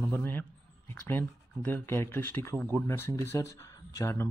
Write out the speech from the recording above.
Number में है explain the characteristic of good nursing research. 4 number।